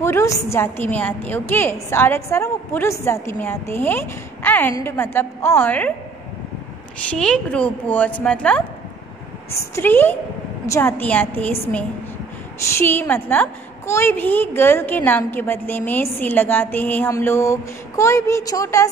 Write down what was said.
पुरुष जाति में आते हैं। ओके, सारा का सारा वो पुरुष जाति में आते हैं। एंड मतलब और, she group words मतलब स्त्री जाति आती है इसमें। शी मतलब कोई भी गर्ल के नाम के बदले में सी लगाते हैं हम लोग। कोई भी छोटा।